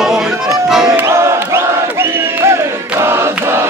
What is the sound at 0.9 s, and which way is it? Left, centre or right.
Battle cry, right.